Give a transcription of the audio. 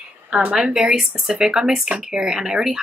I'm very specific on my skincare, and I already